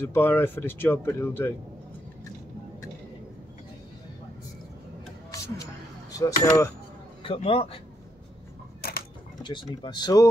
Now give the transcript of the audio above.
A biro for this job, but it'll do. So that's our cut mark. I just need my saw.